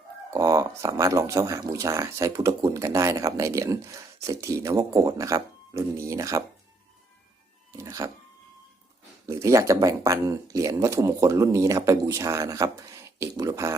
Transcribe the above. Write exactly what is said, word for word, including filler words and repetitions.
ก็สามารถลองเช่าหาบูชาใช้พุทธคุณกันได้นะครับ ในเหรียญเศรษฐีนวโกฏนะครับ รุ่นนี้นะครับ นี่นะครับ หรือถ้าอยากจะแบ่งปันเหรียญวัตถุมงคลรุ่นนี้นะครับ ไปบูชานะครับ เอกบุรพา